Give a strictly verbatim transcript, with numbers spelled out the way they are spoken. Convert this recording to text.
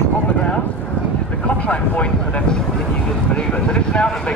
On the ground, which is the contract point for them to continue this manoeuvre. So listen out as they